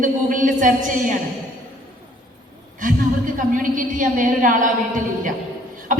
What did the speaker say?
ഗൂഗിളിൽ സെർച്ച് ചെയ്യാണ്. കാരണം അവർക്ക് കമ്മ്യൂണിക്കേറ്റ് ചെയ്യാൻ വേറൊരാളാ വീട്ടിലില്ല. അപ്പൊ.